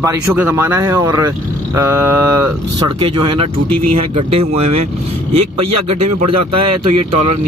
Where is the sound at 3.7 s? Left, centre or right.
Right.